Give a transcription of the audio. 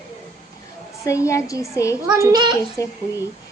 सैयाजी से चुपके से हुई.